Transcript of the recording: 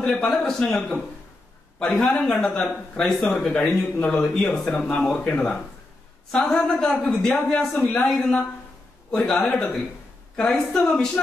പല പ്രശ്നങ്ങൾക്കും പരിഹാരം കണ്ടെത്താൻ ക്രൈസ്തവർക്ക് കഴിഞ്ഞു എന്നുള്ളത് ഈ അവസരം നാം ഓർക്കേണ്ടതാണ്. സാധാരണക്കാർക്ക് വിദ്യാഭ്യാസം ഇല്ലായിരുന്ന ഒരു കാലഘട്ടത്തിൽ ക്രൈസ്തവ മിഷൻ